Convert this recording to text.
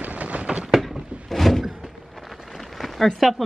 Our supplement.